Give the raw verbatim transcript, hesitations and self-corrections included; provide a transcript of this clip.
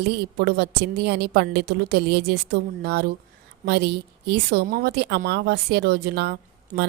ఇప్పుడు వచ్చింది అని పండితులు తెలియజేస్తూ ఉన్నారు. మరి ఈ సోమవతి అమావాస్య రోజున మన.